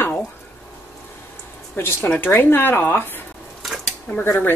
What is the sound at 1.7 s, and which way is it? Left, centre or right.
Speech, left.